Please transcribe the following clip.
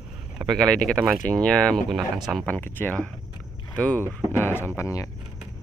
Tapi kali ini kita mancingnya menggunakan sampan kecil. Tuh, nah sampannya.